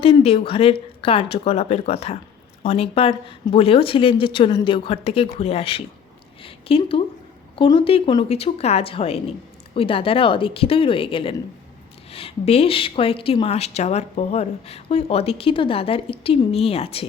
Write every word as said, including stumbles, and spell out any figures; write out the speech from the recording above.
দেওঘরের কার্যকলাপের কথা। অনেকবার বলেও ছিলেন যে চলুন দেওঘর থেকে ঘুরে আসি, কিন্তু কোনোতেই কোনো কিছু কাজ হয়নি। ওই দাদারা অদীক্ষিতই রয়ে গেলেন। বেশ কয়েকটি মাস যাওয়ার পর ওই অদীক্ষিত দাদার একটি মেয়ে আছে।